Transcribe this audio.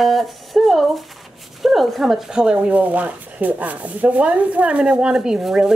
So who knows how much color we will want to add. The ones where I'm going to want to be really